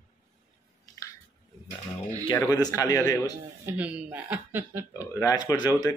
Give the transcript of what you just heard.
ના, ના, હું ક્યારે કોઈ દિવસ ખાલી હાથે આવ્યો છું? ના. રાજકોટ જવું તો.